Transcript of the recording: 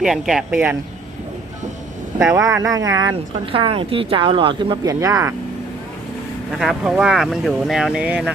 ปลี่ยนแกะเปลี่ยน แต่ว่าหน้างานค่อนข้างที่จะเอาหลอดขึ้นมาเปลี่ยนยาก นะครับ เพราะว่ามันอยู่แนวนี้นะ